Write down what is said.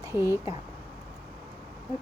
Take อะ